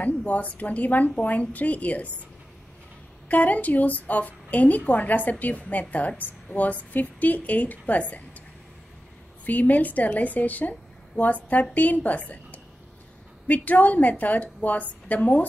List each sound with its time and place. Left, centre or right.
0.3 s a woman's voice: left
3.3 s a woman's voice: left
9.5 s a woman's voice: left